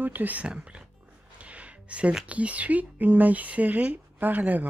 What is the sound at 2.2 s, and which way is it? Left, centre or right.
Speech, right.